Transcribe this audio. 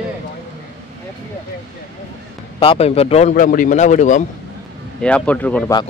பார்ப்போம், இப்போ ட்ரோன் விட முடியும்னா விடுவோம். ஏர்போர்ட் கொண்டு பார்ப்போம்.